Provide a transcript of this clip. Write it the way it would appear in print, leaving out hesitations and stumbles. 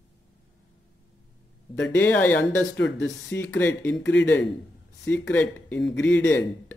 The day I understood this secret ingredient.